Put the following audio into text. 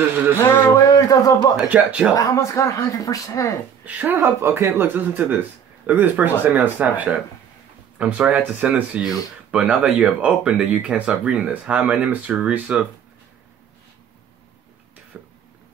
No, wait, wait, wait, Chill. I almost got 100%. Shut up. Okay, look, listen to this. Look at this person sent me on Snapchat. Right. I'm sorry I had to send this to you, but now that you have opened it, you can't stop reading this. Hi, my name is Teresa.